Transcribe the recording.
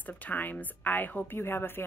Of times. I hope you have a